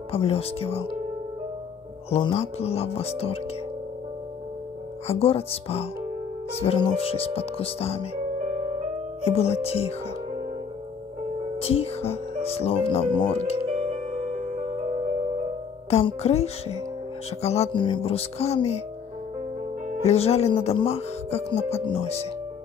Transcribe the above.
поблескивал. Луна плыла в восторге, а город спал, свернувшись под кустами. И было тихо, тихо, словно в морге. Там крыши шоколадными брусками лежали на домах, как на подносе.